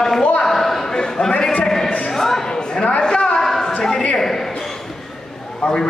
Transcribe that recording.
One of many tickets. And I've got a ticket here. Are we